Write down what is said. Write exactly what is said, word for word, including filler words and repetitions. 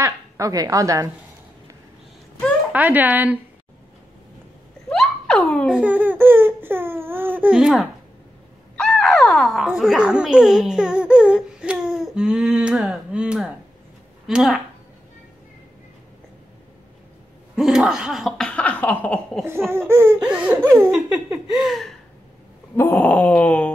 Okay, all done. All done. Wow. Mwah. Oh, yummy. Mwah, mwah, mwah. Mwah. Ow. Whoa.